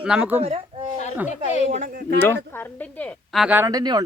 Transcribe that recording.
നമുക്കും എന്തോ കറണ്ടിന്റെ ഉണ്ട്.